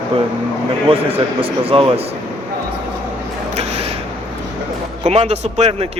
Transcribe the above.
Нервозність якби сказалась. Команда суперників.